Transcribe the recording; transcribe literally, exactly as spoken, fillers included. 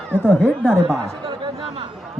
এ তো হেড না রে বা।